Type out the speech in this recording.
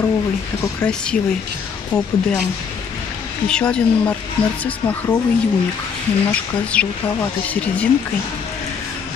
Махровый, такой красивый обдем. Еще один нарцисс махровый юник, немножко с желтоватой серединкой.